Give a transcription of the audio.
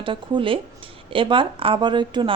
খুলে এবার আবারও একটু।